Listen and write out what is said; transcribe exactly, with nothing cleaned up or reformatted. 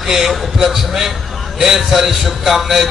के उपलक्ष्य में ढेर सारी शुभकामनाएं।